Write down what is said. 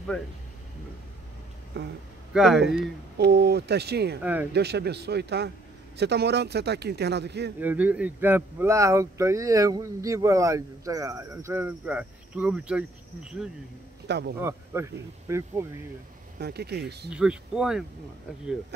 Carlinhos. Ô, Testinha, Deus te abençoe, tá? Você tá morando, você tá aqui internado aqui? Eu lá, eu tô aí, ninguém vai lá. Tá bom. Ó, Ah, que que é isso? Não fez porra nenhuma. Aqui.